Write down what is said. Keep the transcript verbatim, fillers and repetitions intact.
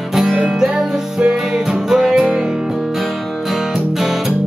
And then they fade away.